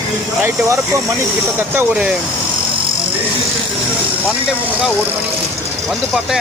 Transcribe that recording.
Night வரப்போ மணி கிட்டத்தட்ட ஒரு 12:45 1 மணி வந்து பார்த்தா.